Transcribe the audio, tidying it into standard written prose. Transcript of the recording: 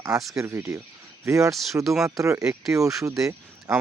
আজকের video. Viewers, শুধুমাত্র একটি ওষুধে।